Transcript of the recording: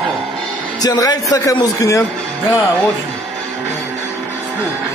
Тебе нравится такая музыка, нет? Да, очень.